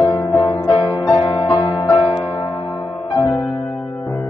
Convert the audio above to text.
(no speech)